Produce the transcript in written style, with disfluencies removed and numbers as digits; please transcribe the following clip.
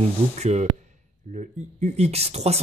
Book, le UX.